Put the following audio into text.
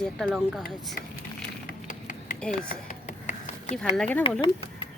একটা লঙ্কা হয়েছে, এই যে, কি ভাল লাগে না বলুন?